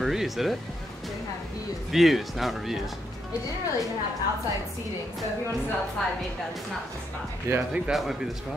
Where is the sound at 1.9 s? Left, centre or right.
Centre.